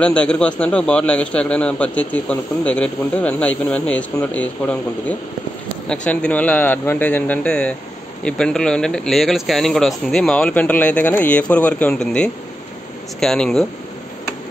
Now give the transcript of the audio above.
ఎప్పుడైనా దగ్గరికి వస్తుందంటే ఒక బాటిల్ ఎక్స్ట్రా ఎక్కడైనా పర్చేజ్ కొనుక్కుని దగ్గర పెట్టుకుంటే వెంటనే అయిపోయిన వెంటనే వేసుకోవడానికి ఉంటుంది. నెక్స్ట్ అంటే దీనివల్ల అడ్వాంటేజ్ ఏంటంటే ఈ ప్రింటర్లో ఏంటంటే లీగల్ స్కానింగ్ కూడా వస్తుంది. మామూలు ప్రింటర్లో అయితే కనుక A4 వరకే ఉంటుంది స్కానింగ్.